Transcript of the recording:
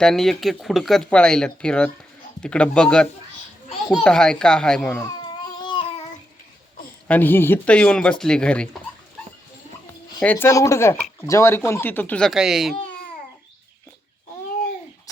त्यांनी एक एक हुडकत पळायल्यात, फिरत तिकडं बघत कुठं हाय का हाय म्हणून. आणि ही हिथं येऊन बसली घरी. ए चल उठ ग, जवारी कोणती तर तुझा काय.